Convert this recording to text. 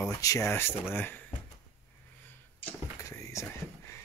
All the chair still here. Crazy.